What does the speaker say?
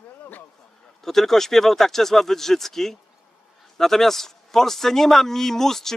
To tylko śpiewał tak Czesław Wydrzycki. Natomiast w Polsce nie ma mi mus czy